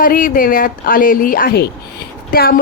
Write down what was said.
देण्यात आलेली आहे. त्यामुळे.